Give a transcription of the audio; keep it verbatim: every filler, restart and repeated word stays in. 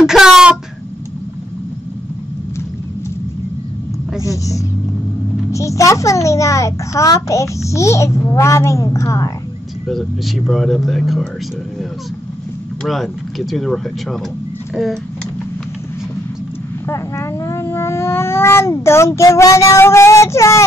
Cop! What is it? She's definitely not a cop if she is robbing a car. She, she brought up that car, so who knows. Run. Get through the right tunnel. Uh. Run, run, run, run, run, run. Don't get run over a train.